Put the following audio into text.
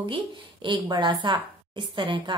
होगी। एक बड़ा सा इस तरह का।